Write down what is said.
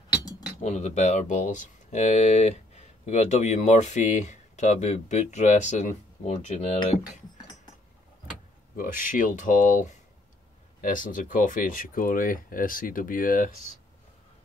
One of the better balls. We've got a W Murphy Taboo boot dressing, more generic. We've got a Shield Hall, Essence of Coffee and Chicory, SCWS.